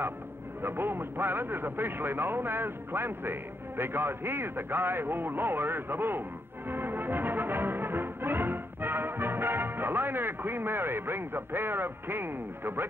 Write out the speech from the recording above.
Up. The boom's pilot is officially known as Clancy because he's the guy who lowers the boom. The liner Queen Mary brings a pair of kings to Brick.